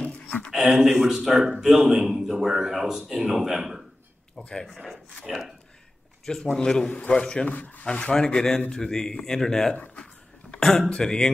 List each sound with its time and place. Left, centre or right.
0.0 s a sound: left
0.7 s a man's voice: centre
4.4 s speech: centre
4.6 s a man's voice: centre
6.2 s a man's voice: centre
7.5 s speech: left
7.9 s speech: centre